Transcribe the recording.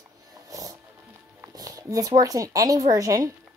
This works in any version.